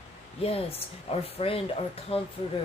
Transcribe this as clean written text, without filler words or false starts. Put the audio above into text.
Yes, our friend, our comforter.